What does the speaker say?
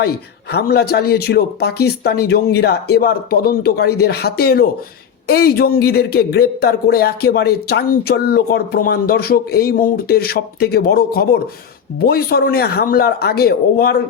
হামলা চালিয়েছিল পাকিস্তানি জঙ্গিরা। এবার তদন্তকারীদের হাতে এলো এই জঙ্গিদেরকে গ্রেপ্তার করে একেবারে চাঞ্চল্যকর প্রমাণ। দর্শক, এই মুহূর্তের সবথেকে বড় খবর, বৈসরনে হামলার আগে ওভার